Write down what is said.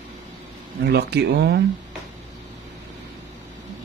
Ang laki oh.